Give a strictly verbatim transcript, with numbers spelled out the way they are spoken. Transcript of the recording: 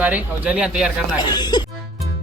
વારી. હવે જલિયાન તૈયાર કરી નાખી.